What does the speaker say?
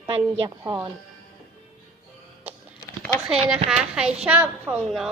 ปัญญพร โอเคนะคะ ใครชอบของน้อง